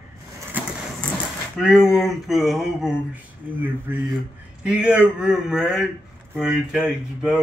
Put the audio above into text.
We don't want to put hobos in the video. He got real mad when I talked about.